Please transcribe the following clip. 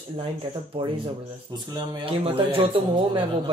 Line कहता है बड़ी जबरदस्त उसके लिए हम कि मतलब जो तुम हो मैं वो।